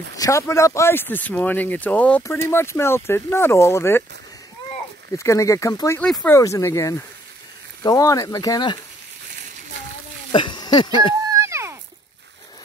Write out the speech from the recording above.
Chopping up ice this morning. It's all pretty much melted. Not all of it. It's going to get completely frozen again. Go on it, McKenna. No, I don't want to. Go on it!